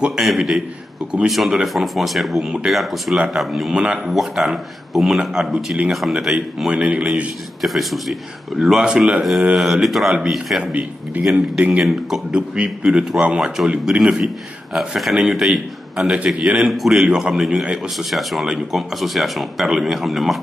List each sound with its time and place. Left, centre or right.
0.0 s speech: centre
6.7 s a man's voice: centre
7.6 s a man's voice: centre
10.6 s a man's voice: centre
11.8 s speech: centre
12.4 s a man's voice: centre